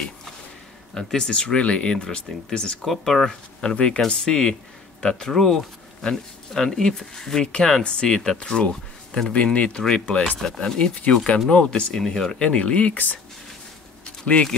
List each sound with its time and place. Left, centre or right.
0.9 s speech: centre
2.8 s speech: centre
3.6 s speech: left
7.4 s speech: left
11.9 s speech: centre
12.4 s speech: left
14.2 s speech: left